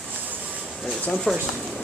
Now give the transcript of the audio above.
It's on first.